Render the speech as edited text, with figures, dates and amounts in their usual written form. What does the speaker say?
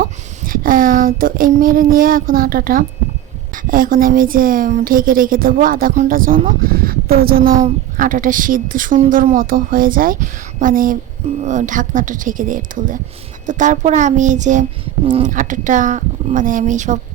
তো এই মেরে নিয়ে এখন আটাটা এখন আমি যে ঢেকে রেখে দেবো আধা ঘন্টার জন্য, তো যেন আটাটা সিদ্ধ সুন্দর মতো হয়ে যায়, মানে ঢাকনাটা ঢেকে দিয়ে তুলে। তো তারপরে আমি এই যে আটাটা মানে আমি সব।